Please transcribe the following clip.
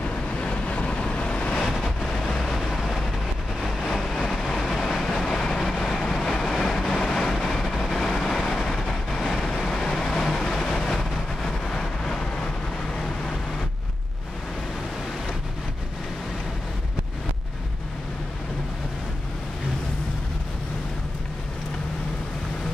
(no speech)